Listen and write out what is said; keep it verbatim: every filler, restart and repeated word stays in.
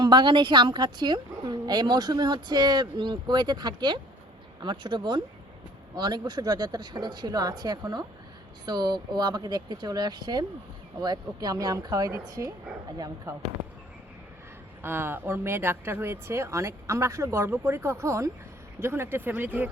বাগানে এসে আম খাচ্ছি। এই মৌসুমি হচ্ছে উম, কুয়েতে থাকে, আমার ছোট বোন। অনেক বছর জয়যাত্রার সাথে ছিল, আছে এখনো। সো ও আমাকে দেখতে চলে আসছে। ও ওকে আমি আম খাওয়াই দিচ্ছি। আজ আম খাও। আহ, ওর মেয়ে ডাক্তার হয়েছে অনেক। আমরা আসলে গর্ব করি কখন, যখন একটা ফ্যামিলি থেকে।